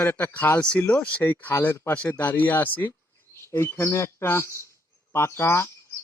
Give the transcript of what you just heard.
একটা খাল ছিল, সেই খালের পাশে দাঁড়িয়ে আছি। এইখানে একটা পাকা।